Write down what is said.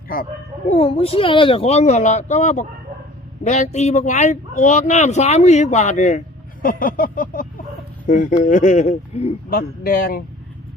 ครับ โอ้ มึงเชียร์แล้วเจ้าของเงินละ แต่ว่าบักแดงตีบักหวายออกน้ำสามอีกบาทนี่ บักแดง